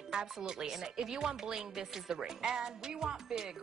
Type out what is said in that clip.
Absolutely. And if you want bling, this is the ring. And we want big.